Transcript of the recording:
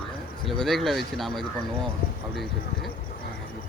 சில விதைகளை வச்சு நாம் இது பண்ணுவோம் அப்படின்னு சொல்லிட்டு.